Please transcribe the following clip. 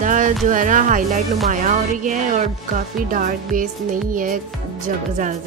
जो है ना हाईलाइट नुमाया हो रही है और काफ़ी डार्क बेस नहीं है ज़्यादा।